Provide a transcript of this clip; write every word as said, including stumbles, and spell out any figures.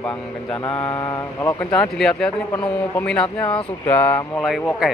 Bang Kencana, kalau Kencana dilihat-lihat ini penuh peminatnya sudah mulai wokeh.